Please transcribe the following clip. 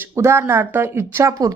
उदाहरणार्थ इच्छापूर्ती.